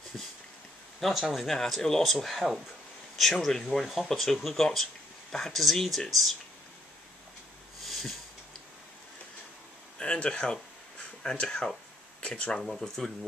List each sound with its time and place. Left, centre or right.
1.3 s speech: centre
7.8 s a sound: centre
9.9 s speech: centre
12.6 s speech: centre